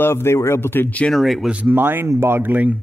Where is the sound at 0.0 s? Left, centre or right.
Left.